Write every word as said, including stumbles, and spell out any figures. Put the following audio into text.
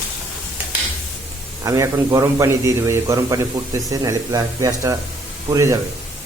আমি এখন গরম পানি দিয়ে দেবো। এই গরম পানি ফুটতেছে, নাহলে পেঁয়াজটা পুড়ে যাবে।